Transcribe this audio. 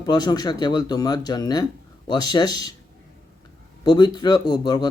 প্রশংসা কেবল তোমার জন্যে অশেষ পবিত্র ও বরকত।